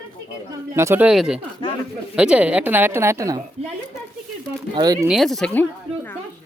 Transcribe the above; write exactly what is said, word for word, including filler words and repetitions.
না ছোট হয়ে গেছে? হয়েছে? একটা নাও, একটা নাও, একটা নাও। আর ওই নিয়েছে সেকনি?